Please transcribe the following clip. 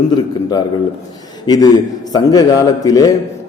இருந்திருக்கின்றார்கள். இது சங்க காலத்திலே.